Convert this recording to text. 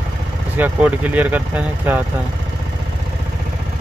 इसका code clear करते हैं, क्या आता है।